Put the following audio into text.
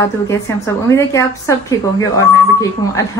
तो कैसे हम सब, उम्मीद है कि आप सब ठीक होंगे और मैं भी ठीक हूँ।